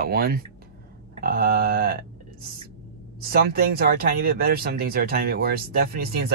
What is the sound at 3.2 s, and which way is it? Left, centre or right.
Speech, right.